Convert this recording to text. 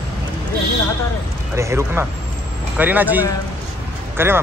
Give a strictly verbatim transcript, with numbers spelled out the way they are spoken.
अरे हे रुक ना, करीना जी, करीना.